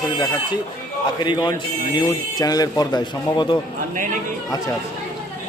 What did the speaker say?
দেখাচ্ছি আখেরিগঞ্জ নিউজ চ্যানেলের পর্দায় সম্ভবত। আচ্ছা আচ্ছা।